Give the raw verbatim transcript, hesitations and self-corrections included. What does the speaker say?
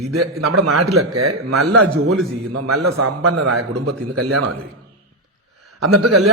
ഇത് നമ്മുടെ നാട്ടിലൊക്കെ നല്ല ജോലി ചെയ്യുന്ന നല്ല സമ്പന്നരായ കുടുംബത്തിൽ നിന്ന് കല്യാണം ആലോചിക്കും. എന്നിട്ട് കല്യാണം.